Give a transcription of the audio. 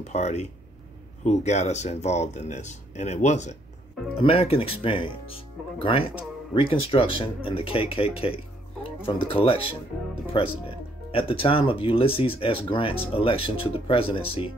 Party who got us involved in this, and it wasn't. American Experience, Grant, Reconstruction, and the KKK. From the collection, The President. At the time of Ulysses S. Grant's election to the presidency,